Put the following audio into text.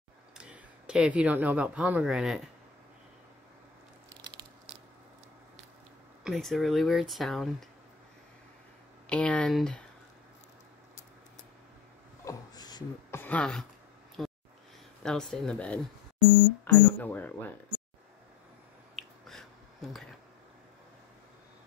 Okay, if you don't know about pomegranate, it makes a really weird sound. And, oh shoot, that'll stay in the bed. I don't know where it went. Okay.